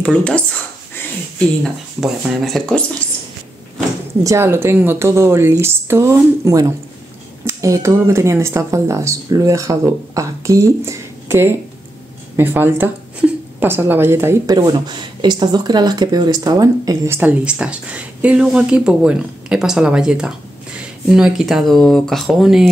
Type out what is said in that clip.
Impolutas. Y nada, voy a ponerme a hacer cosas. Ya lo tengo todo listo. Bueno, todo lo que tenía en estas faldas lo he dejado aquí, que me falta pasar la bayeta ahí, pero bueno, estas dos que eran las que peor estaban, están listas. Y luego aquí, pues bueno, he pasado la bayeta. No he quitado cajones.